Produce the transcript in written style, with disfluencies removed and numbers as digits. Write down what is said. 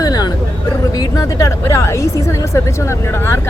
കൂടുതലാണ്. ഒരു വീടിനകത്തിട്ട് ഈ സീസൺ നിങ്ങൾ ശ്രദ്ധിച്ചോന്ന് അറിഞ്ഞൂടാ, ആർക്ക്.